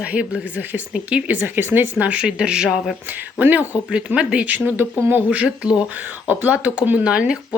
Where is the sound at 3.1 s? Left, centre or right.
Right.